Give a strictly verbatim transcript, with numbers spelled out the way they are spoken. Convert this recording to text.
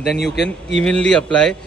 Then you can evenly apply.